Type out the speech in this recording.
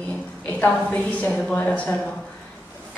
Estamos felices de poder hacerlo.